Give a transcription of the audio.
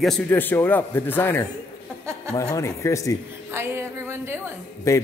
Guess who just showed up? The designer. My honey, Christy. How you everyone doing? Babe.